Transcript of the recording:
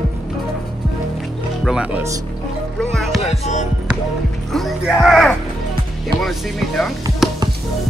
Relentless. Relentless. Yeah! You want to see me dunk?